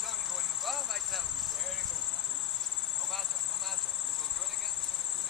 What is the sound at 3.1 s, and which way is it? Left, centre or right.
Cricket, centre.